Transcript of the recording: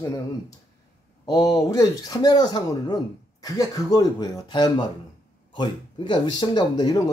우리가 카메라상으로는 그게 그걸 보여요. 다연마루는 거의. 그러니까 우리 시청자분들 이런 거.